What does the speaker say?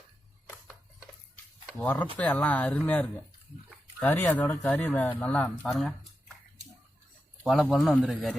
உரப்பு எல்லாம் அருமையாக இருக்குது. கறி அதோட கறி நல்லா பாருங்கள், பொல பொலன்னு வந்துருக்கு கறி.